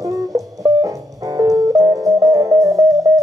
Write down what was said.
(no speech)